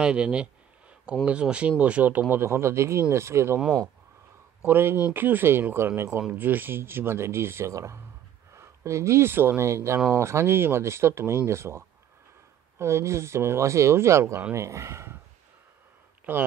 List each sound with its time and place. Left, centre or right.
0.0 s a sound: centre
1.2 s speech: centre; by 3.5 s right
4.6 s speech: right
16.3 s speech: right